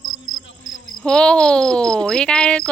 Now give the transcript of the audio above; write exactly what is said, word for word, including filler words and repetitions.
हो हो हो हे काय.